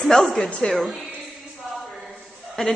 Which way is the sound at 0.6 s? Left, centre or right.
Centre.